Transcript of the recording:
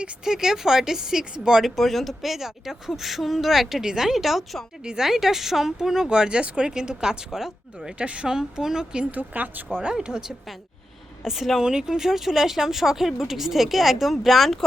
6 থেকে 46 বডি পর্যন্ত পেয়ে যাবে। এটা খুব সুন্দর একটা ডিজাইন, এটাও ডিজাইন, এটা সম্পূর্ণ গর্জাস করে কিন্তু কাজ করা সুন্দর, এটা সম্পূর্ণ কিন্তু কাজ করা। এটা হচ্ছে প্যান্ট। আসসালামু আলাইকুম স্যার, চলে আসলাম শখের বুটিক্স থেকে, একদম ব্র্যান্ড।